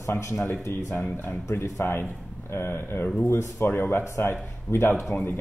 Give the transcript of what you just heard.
Functionalities and predefined rules for your website without coding.